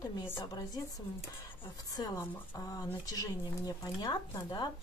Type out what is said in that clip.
Это образец в целом натяжение мне понятно, да.